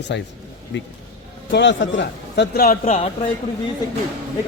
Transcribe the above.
Size big. 16, 17, 17, 18, 18, 19, 20, 21.